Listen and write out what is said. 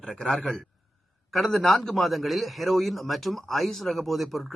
இருக்கிறார்கள். கடந்த 4 மாதங்களில் ஹெரோயின் மற்றும் ஐஸ் ரக போதைப் பொருட்கள்.